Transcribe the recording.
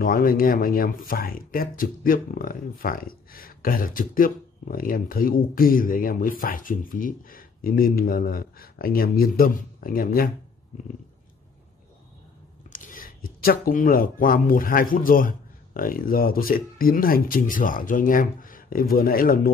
Nói với anh em, anh em phải test trực tiếp, phải cài đặt trực tiếp, anh em thấy ok thì anh em mới phải chuyển phí. Nên là anh em yên tâm anh em nhé. Chắc cũng là qua 1-2 phút rồi. Đấy, giờ tôi sẽ tiến hành chỉnh sửa cho anh em. Đấy, vừa nãy là.